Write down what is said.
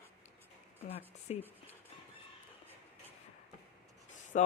หลักสิบ